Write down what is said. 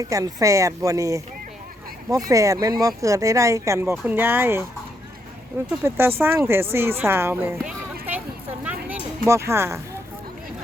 กันแฝดบ่นี่ บ่แฝดแม่นบ่เกิดได้กันบ่คุณยาย มันก็เป็นตาสร้างแถสี่สาวแม่ บ่ค่ะ